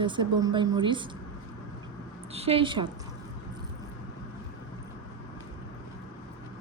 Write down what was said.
আছে বোম্বাই মরিচ, সেই স্বাদ।